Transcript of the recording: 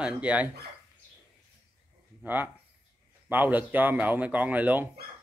Anh chị ơi. Đó, bao lực cho mẹ con này luôn.